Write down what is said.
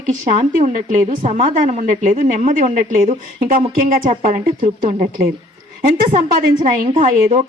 శాంతి ఉండట్లేదు, సమాధానం ఉండట్లేదు, నెమ్మది ఉండట్లేదు, ఇంకా ముఖ్యంగా చెప్పాలంటే తృప్తి ఉండట్లేదు. ఎంత సంపాదించినా ఇంకా ఏదో.